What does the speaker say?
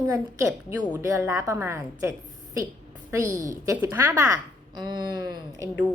เงินเก็บอยู่เดือนละประมาณ 74 75 บาท เอ็นดู